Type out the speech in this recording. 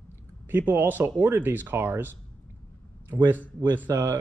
People also ordered these cars with